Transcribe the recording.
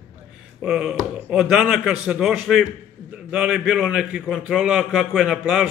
Od dana kad ste došli, da li je bilo neki kontrola, kako je na plaži?